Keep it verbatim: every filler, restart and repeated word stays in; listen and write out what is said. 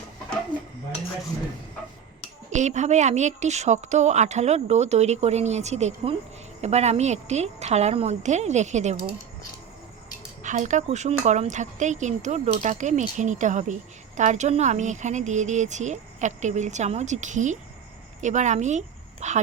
এইভাবে আমি একটি শক্ত ও আঠালো ডো তৈরি করে নিয়েছি, দেখুন। এবার আমি একটি থালার মধ্যে রেখে দেব। হালকা কুসুম গরম থাকতেই কিন্তু ডোটাকে মেখে নিতে হবে। তার জন্য আমি এখানে দিয়ে দিয়েছি এক টেবিল চামচ ঘি। এবার আমি ভালো।